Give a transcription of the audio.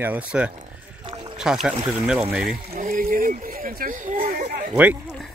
Yeah, let's toss that into the middle maybe. Want me to get him, Spencer? Wait.